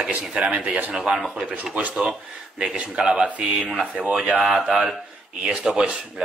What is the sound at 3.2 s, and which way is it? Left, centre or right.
A man's voice, right.